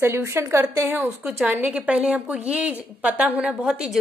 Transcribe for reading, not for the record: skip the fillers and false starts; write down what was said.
Solution करते हैं उसको जानने के पहले हमको ये पता होना बहुत ही।